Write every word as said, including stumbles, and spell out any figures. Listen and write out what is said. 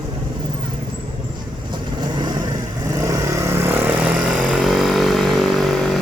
(no speech)